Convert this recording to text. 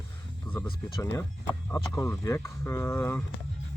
To zabezpieczenie. Aczkolwiek.